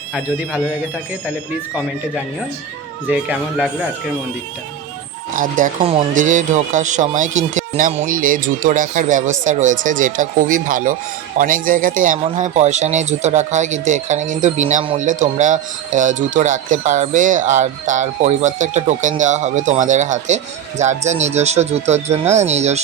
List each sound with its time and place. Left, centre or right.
5.3 s speech: right